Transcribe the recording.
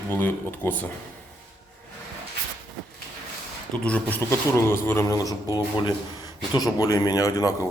Були откоси. Тут уже поштукатурили, ось вирівняли, щоб було более, не то, що более-менее одинаково.